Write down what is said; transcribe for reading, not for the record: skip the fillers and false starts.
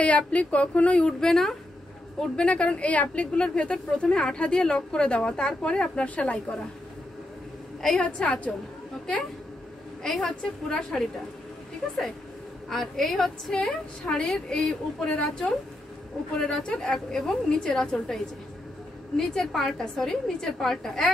এই অ্যাপ্লিক কখনোই উঠবে না, উঠবে না, কারণ এই অ্যাপ্লিকগুলোর ভেতর প্রথমে আঠা দিয়ে লক করে দেওয়া, তারপরে আপনার সেলাই করা। এই হচ্ছে আঁচল, ওকে। এই হচ্ছে পুরা শাড়িটা, ঠিক আছে। আর এই হচ্ছে শাড়ির এই উপরের আঁচল, উপরের আঁচল এবং নিচের আঁচলটা, এই যে নিচের পাড়টা, সরি নিচের পাড়টা।